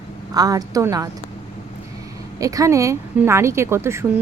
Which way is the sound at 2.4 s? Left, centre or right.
Centre.